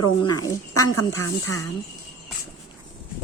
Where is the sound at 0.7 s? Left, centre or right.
Left.